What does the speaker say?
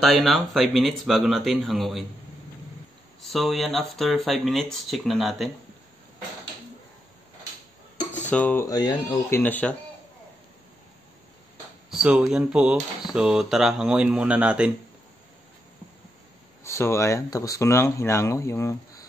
Tayo ng 5 minutes bago natin hanguin. So yan, after 5 minutes, check na natin. So ayan, okay na siya. So yan po oh. So tara, hanguin muna natin. So ayan, tapos ko na lang hinango yung